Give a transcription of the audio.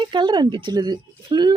Colour అనిపించలేదు. Full.